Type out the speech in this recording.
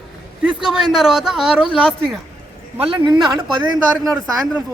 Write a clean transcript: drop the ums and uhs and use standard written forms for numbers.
తీసుకుపోయిన తర్వాత ఆ రోజు లాస్టింగ్ మళ్ళీ నిన్న అంటే 15 తారీఖు నాడు సాయంత్రం.